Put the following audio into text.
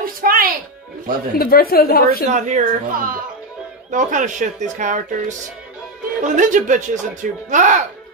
Was trying. 11. The bird's not The bird's not here. 11. All kind of shit, these characters. Well, the ninja bitch isn't too. Ah!